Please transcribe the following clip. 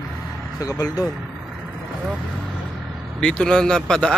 Sa Gabaldon. Dito na napadaan.